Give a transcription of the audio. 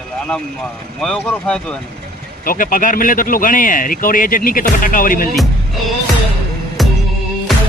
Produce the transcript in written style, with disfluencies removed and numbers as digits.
આના મોયો કરો ફાયદો એને? તોકે પગાર મિલે તો એટલું ઘણી હે, રિકવરી એજન્ટ નહીં કે તોકે ટકાવારી મિલતી.